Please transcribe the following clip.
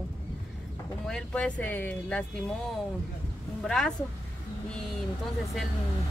Como él pues se lastimó un brazo y entonces él